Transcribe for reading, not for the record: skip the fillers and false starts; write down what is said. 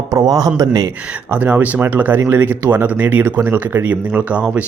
പ്രവാഹം തന്നെ അതിനാവശ്യമായിട്ടുള്ള കാര്യങ്ങളിലേക്ക് എത്തുവാൻ, അത് നേടിയെടുക്കുവാൻ നിങ്ങൾക്ക് കഴിയും. നിങ്ങൾക്ക്.